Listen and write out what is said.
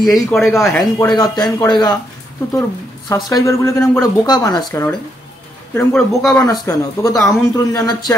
এই করেগা, হ্যান করেগা, ত্যান করেগা। তো তোর সাবস্ক্রাইবারগুলোকে এরকম করে বোকা বানাস কেন রে? এরকম করে বোকা বানাস কেন? তোকে তো আমন্ত্রণ জানাচ্ছে।